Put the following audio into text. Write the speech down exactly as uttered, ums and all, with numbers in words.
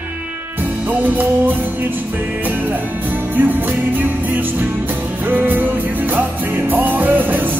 No one gets me like you when you kiss me. Girl, you got me harder than.